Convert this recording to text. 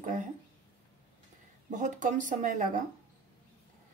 है, बहुत कम समय लगा।